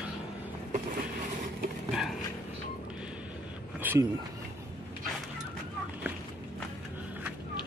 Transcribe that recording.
Asin.